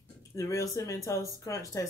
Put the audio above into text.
The real Cinnamon Toast Crunch tastes